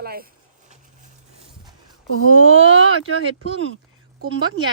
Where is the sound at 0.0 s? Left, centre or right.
Right.